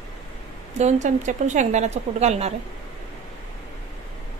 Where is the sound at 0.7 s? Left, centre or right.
Right.